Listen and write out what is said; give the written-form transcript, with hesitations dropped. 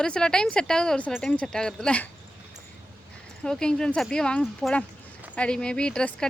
ஒரு சில time set ஆகுது, ஒரு சில டைம் செட் ஆகுறதில்ல. ஓகேங்க ஃப்ரெண்ட்ஸ், அப்படியே வாங்க போகலாம். அப்படி மேபி ட்ரெஸ்.